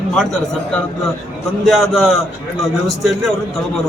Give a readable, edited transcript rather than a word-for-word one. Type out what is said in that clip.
ಮಾಡ್ತಾರೆ. ಸರ್ಕಾರದ ತಂದೆ ಆದ ವ್ಯವಸ್ಥೆಯಲ್ಲಿ ಅವ್ರನ್ನ ತಗೊಬರೋ.